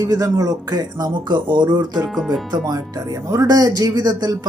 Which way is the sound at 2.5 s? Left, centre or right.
Right.